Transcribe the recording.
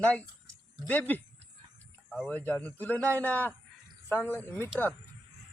नाही बेबी. अव जानू, तुला नाही ना चांगलं मित्रात.